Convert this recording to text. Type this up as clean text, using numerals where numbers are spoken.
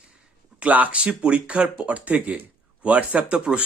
Clerkship পরীক্ষার পর থেকে হোয়াটসঅ্যাপ তো প্রশ্ন।